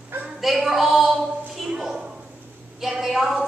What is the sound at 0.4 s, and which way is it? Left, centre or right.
Speech, centre.